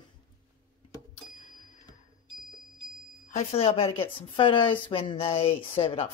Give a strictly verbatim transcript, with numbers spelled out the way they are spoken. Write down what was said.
Hopefully I'll be able to get some photos when they serve it up.